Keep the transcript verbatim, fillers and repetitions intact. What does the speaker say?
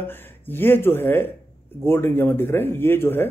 ये जो है गोल्ड रिंग जमा दिख रहे हैं, ये जो है।